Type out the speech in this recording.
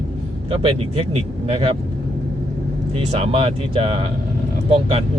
ก็เป็นอีกเทคนิคนะครับ ที่สามารถที่จะ ป้องกัน